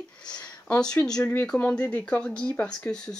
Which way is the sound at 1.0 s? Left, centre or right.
Centre.